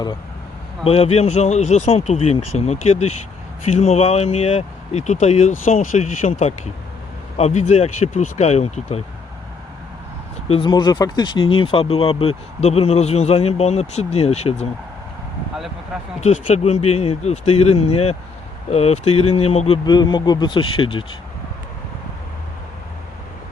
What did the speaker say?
No. Bo ja wiem, że są tu większe. No kiedyś filmowałem je i tutaj są 60 taki. A widzę, jak się pluskają tutaj. Więc może faktycznie nimfa byłaby dobrym rozwiązaniem, bo one przy dnie siedzą. Ale potrafią. Tu jest przegłębienie w tej rynnie mogłoby coś siedzieć.